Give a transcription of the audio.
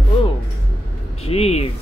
Ooh, jeez.